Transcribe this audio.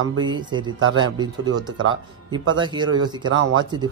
நம்பி சரி தர்றேன் அப்படின்னு சொல்லி ஒத்துக்கிறான். இப்போதான் ஹீரோ யோசிக்கிறான், வாட்ச்.